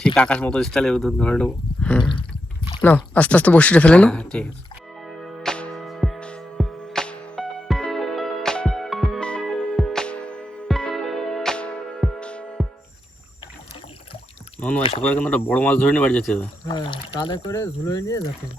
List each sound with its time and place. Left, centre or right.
0.0 s speech: centre
5.0 s music: centre
14.6 s speech: centre
16.6 s speech: centre